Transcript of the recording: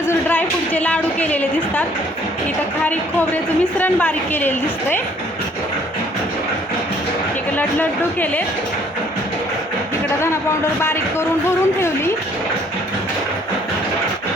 ड्रायफ्रूटचे लाडू केलेले दिसतात. इथं खारीक खोबऱ्याचं मिश्रण बारीक केलेलं दिसतंय. इकडं लड्डू केलेत. इकडं धना पावडर बारीक करून भरून ठेवली.